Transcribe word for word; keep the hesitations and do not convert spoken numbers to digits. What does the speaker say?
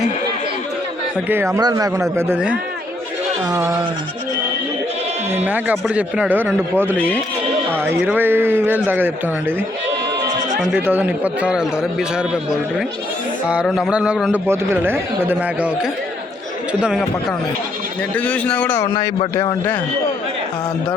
Okay, అమరాల మేక ఉన్నది పెద్దది. ఆ, ఈ మేక అప్పుడు చెప్పినాడు రెండు పోతులు ఇవి. ఆ, ఇరవై వేలు దాకా చెప్తున్నానండి ఇది. ట్వంటీ థౌసండ్, ಇಪ್ಪತ್ತು ಸಾವಿರ ಹೇಳ್ತಾರೆ, ಬೀಸ್ ಸಾವಿರ ರೂಪಾಯಿ ಬೋಲ್ಟ್ರಿ. ఆ రెండు అమరాల మేక, రెండు పోతు పిల్లలే, పెద్ద మేక. ఓకే, చూద్దాం. ఇంకా పక్కన ఉన్నాయి. నెట్ చూసినా కూడా ఉన్నాయి, బట్ ఏమంటే ఆ, ధర.